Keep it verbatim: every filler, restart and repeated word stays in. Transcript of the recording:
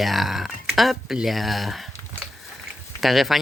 Опля. Каже, Фаня.